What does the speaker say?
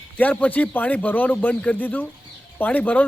ત્યાર પછી પાણી ભરવાનું બંધ કરી દીધું. પાણી ભરવાનું.